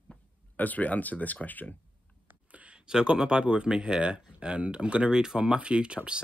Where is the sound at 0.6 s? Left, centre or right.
Left.